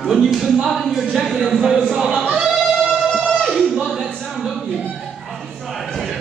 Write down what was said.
When you Bin Laden your jacket and blow us all up. You love that sound, don't you?